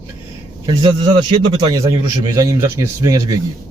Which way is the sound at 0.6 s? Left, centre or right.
Centre.